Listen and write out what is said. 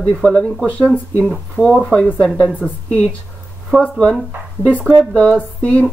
The following questions in 4-5 sentences each. First one, describe the scene.